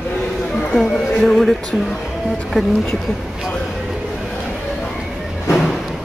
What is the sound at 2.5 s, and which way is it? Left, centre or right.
Speech, centre.